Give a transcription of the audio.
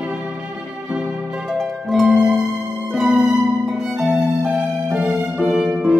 (no speech)